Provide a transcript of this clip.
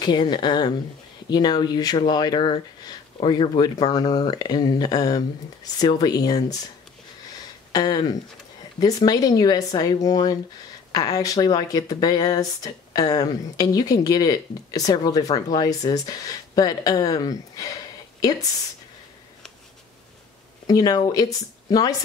Can, you know, use your lighter or your wood burner and seal the ends. This Made in USA one, I actually like it the best. And you can get it several different places. But it's, you know, it's nice.